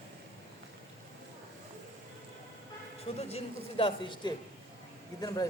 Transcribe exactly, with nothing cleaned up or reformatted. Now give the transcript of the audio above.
শুধু জিনকুচিটা আছে স্টেপ গিদেন ভাই।